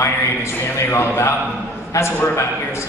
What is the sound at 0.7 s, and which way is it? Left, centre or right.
A man's voice, left.